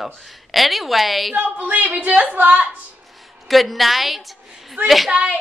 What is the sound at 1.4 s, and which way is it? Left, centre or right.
Speech, right.